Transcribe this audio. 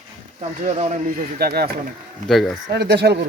চামচুটা অনেক লুজ আছে, জায়গা আছে অনেক। জায়গা আছে। এটা দেশাল গরু।